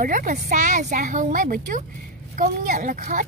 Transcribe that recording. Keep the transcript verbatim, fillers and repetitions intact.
Rất là xa, xa hơn mấy bữa trước. Công nhận là khó.